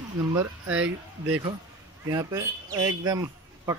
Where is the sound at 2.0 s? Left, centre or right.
Centre.